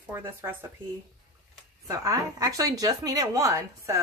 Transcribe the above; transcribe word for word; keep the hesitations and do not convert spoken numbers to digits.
for this recipe. So I actually just needed one. So.